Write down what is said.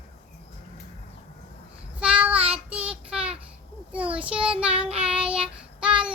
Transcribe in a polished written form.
สวัสดีค่ะ หนูชื่อนางอายาต้อน